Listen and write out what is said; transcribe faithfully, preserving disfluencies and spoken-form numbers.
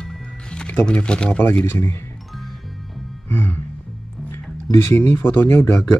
Kita punya foto apa lagi di sini? Hmm. Di sini fotonya udah agak.